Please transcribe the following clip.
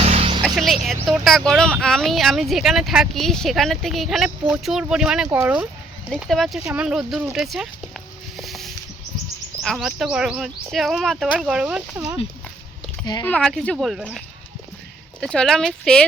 আসলে এতটা গরম, আমি আমি যেখানে থাকি সেখানে থেকে এখানে প্রচুর পরিমাণে গরম। দেখতে পাচ্ছ কেমন রোদ্দুর উঠেছে। আমার তো গরম হচ্ছে। ও মা, তোমার গরম হচ্ছে মা? হ্যাঁ। মা কিছু বলবে না। তো চলো আমি ফ্রেশ।